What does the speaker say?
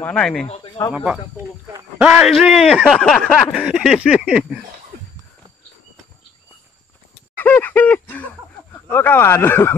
Mana ini? Nampak? Ah, ini. Ini. Oh kawan.